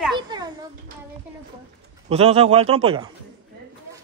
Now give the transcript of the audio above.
Sí, pero no, a veces no puedo. ¿Usted no sabe jugar al trompo, oiga?